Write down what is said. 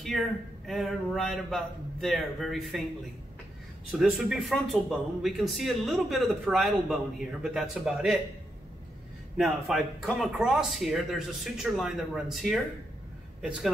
Here and right about there, very faintly. So this would be frontal bone. We can see a little bit of the parietal bone here, but that's about it. Now, if I come across here, there's a suture line that runs here. It's going